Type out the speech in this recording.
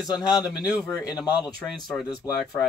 On how to maneuver in a model train store this Black Friday.